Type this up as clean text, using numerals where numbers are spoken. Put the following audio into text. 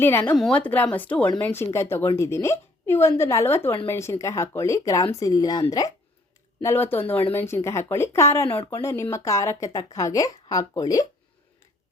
ಇಲ್ಲಿ ನಾನು 30 ಗ್ರಾಮ್ ಅಷ್ಟು ಒಣಮೆಣ್ಸಿನ್ಕಾಯಿ ತೊಗೊಂಡಿದ್ದೀನಿ. ನೀವೊಂದು 40 ಒಣಮೆಣ್ಸಿನ್ಕಾಯಿ ಹಾಕ್ಕೊಳ್ಳಿ, ಗ್ರಾಮ್ಸ್ ಇಲ್ಲ ಅಂದರೆ 41 ಒಣಮೆಣ್ಸಿನ್ಕಾಯಿ ಹಾಕ್ಕೊಳ್ಳಿ. ಖಾರ ನೋಡಿಕೊಂಡು ನಿಮ್ಮ ಖಾರಕ್ಕೆ ತಕ್ಕ ಹಾಗೆ ಹಾಕ್ಕೊಳ್ಳಿ.